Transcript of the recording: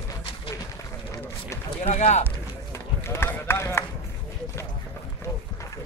Raga. Raga, dai.